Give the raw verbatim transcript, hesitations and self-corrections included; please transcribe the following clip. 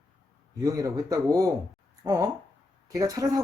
유형이라고 했다고. 어? 걔가 차를 사고.